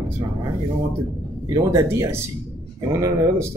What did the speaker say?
All right? You don't want that DIC. You don't want none of that other stuff.